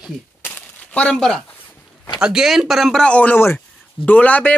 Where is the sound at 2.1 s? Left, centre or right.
Centre.